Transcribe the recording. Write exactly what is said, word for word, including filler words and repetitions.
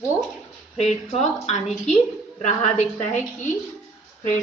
वो Fred frog आने की राह देखता है कि फ्रेड।